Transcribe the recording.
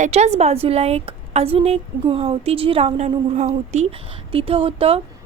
त्याच्याच बाजूला अजून एक गुहा होती, जी रावणानुगुहा होती. तिथं होतं.